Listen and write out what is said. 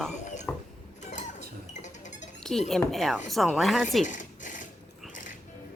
ใช่ กี่ ml 250